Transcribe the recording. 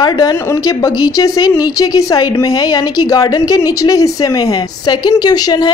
Garden उनके बगीचे से नीचे की साइड में है, यानी कि गार्डन के निचले हिस्से में है। सेकंड क्वेश्चन है,